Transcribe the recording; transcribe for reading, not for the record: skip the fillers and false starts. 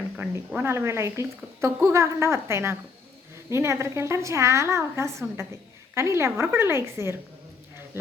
అనుకోండి, ఓ 40 లైకులు తక్కువ కాకుండా వస్తాయి నాకు. నేను ఎదరికెళ్ళటానికి చాలా అవకాశం ఉంటుంది. కానీ వీళ్ళు ఎవరు కూడా లైక్స్ చేయరు.